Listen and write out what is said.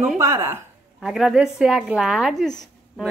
Não parar. Agradecer a Gladys.